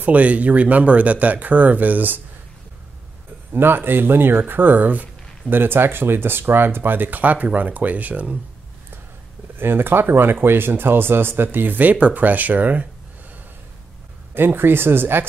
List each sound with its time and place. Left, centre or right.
0.0 s speech: right
3.5 s speech: right
5.5 s speech: right
9.6 s speech: right
14.3 s speech: right